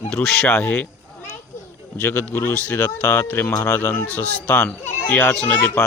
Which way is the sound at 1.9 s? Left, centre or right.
Left.